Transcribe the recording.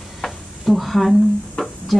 Tuhan.